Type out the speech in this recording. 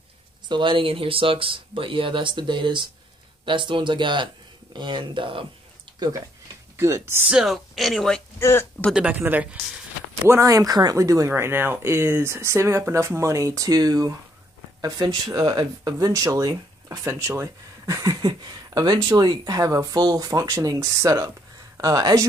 The lighting in here sucks, but yeah, that's the Datas. That's the ones I got, and, okay, good. So, anyway, put that back into there. What I am currently doing right now is saving up enough money to eventually have a full functioning setup. As you